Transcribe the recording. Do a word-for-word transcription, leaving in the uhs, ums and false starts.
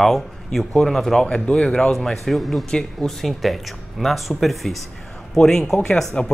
E o couro natural é dois graus mais frio do que o sintético na superfície. Porém, qual que é a